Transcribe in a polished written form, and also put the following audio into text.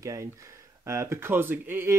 Again, because it